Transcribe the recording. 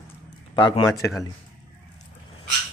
পাক মারছে খালি।